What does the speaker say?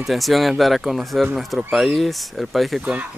Intención es dar a conocer nuestro país, el país que